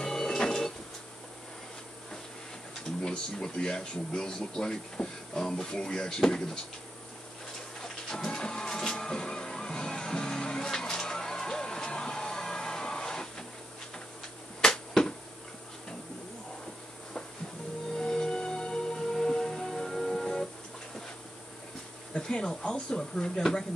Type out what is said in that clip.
We want to see what the actual bills look like before we actually make a The panel also approved a recommendation.